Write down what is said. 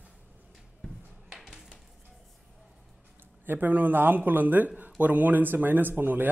எப்பயுமே நம்ம இந்த ஆம்குள் வந்து ஒரு 3 இன்ச்சு மைனஸ் பண்ணுவோம் இல்லையா?